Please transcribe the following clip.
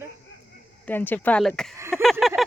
त्यांचे पालक.